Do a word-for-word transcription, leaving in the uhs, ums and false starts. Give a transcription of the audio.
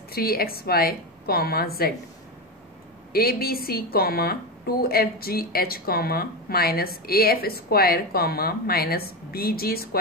three x y comma z. A B C comma two F G H comma minus A F square comma minus B G square.